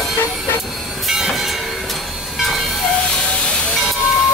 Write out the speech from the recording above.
(no speech)